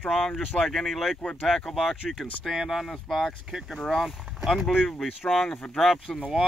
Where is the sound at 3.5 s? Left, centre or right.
Centre.